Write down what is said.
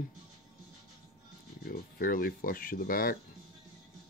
Go fairly flush to the back.